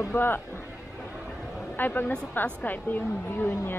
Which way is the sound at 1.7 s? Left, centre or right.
Left.